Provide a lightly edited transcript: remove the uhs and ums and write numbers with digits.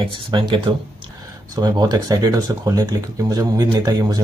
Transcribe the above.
Axis bank के through. सो मैं बहुत एक्साइटेड हूँ उसे खोलने के लिए, क्योंकि मुझे उम्मीद नहीं था कि मुझे।